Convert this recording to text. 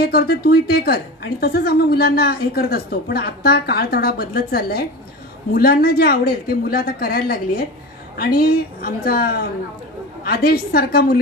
हे करते, तूही ते कर, आणि तसंच आम्ही मुलांना हे करत असतो. पण आत्ता काळ थोडा बदलत चालला आहे. मुलांना जे आवडेल ते मुलं आता करायला लागली आहेत. आणि आमचा आदेशसारखा मुलगा.